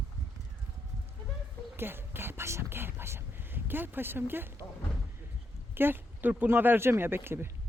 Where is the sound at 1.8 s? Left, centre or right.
Right.